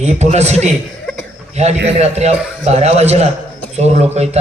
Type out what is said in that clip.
ही Pune city ह्या ठिकाणी रात्री 12 वाजेला चोर लोक येतात.